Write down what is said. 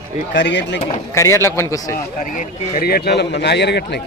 కరిగేట్లకి. కరియర్లకు పనికి వస్తాయి. కరిగేట్లకి. నాగరగట్లకి.